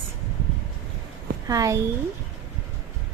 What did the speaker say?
Hi.